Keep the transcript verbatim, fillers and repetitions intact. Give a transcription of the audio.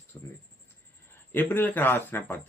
హెబ్రీయులకు రాసిన పత్రిక.